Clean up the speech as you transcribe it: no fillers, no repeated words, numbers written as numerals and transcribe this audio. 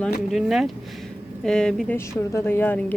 Ürünler. Bir de şurada da yarın.